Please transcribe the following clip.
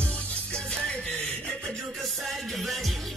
Сказать, я поднял косарь, говорил.